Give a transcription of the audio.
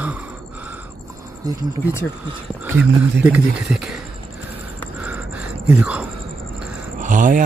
एक मिनट पीछे पीछे कैमरे में देख देख देख, ये देखो। हाँ।